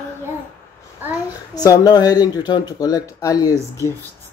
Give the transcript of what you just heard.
So I'm now heading to town to collect Alia's gifts.